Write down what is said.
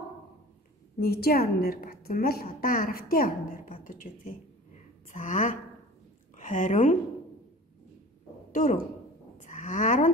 Нэгжийн орон дээр бодсон бол одоо аравтын орон дээр бодож үзье. За, 24. За, 10.